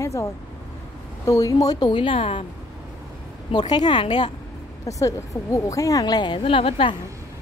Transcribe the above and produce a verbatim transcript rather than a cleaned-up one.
Hết rồi. Túi, mỗi túi là một khách hàng đấy ạ. Thật sự phục vụ khách hàng lẻ rất là vất vả.